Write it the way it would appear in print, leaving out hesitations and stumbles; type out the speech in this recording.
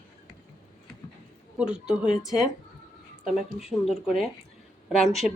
পুরুত্ব হয়েছে। তো আমি এখন সুন্দর করে রাউন্ড শেপ।